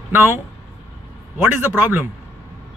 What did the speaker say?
Now, what is the problem?